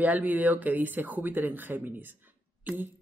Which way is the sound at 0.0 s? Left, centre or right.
Right.